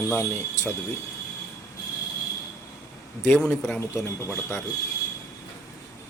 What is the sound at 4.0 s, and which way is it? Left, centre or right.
Speech, left.